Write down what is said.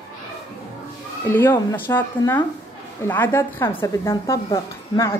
اليوم نشاطنا العدد 5، بدنا نطبق مع.